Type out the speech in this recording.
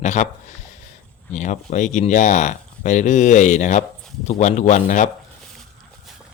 นะครับ นี่ครับไว้กินหญ้าไปเรื่อยๆนะครับ ทุกวันทุกวันนะครับ